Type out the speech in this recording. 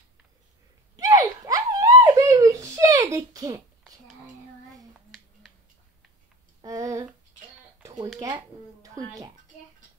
Yes, I am baby Santa cat. Toy cat, toy cat.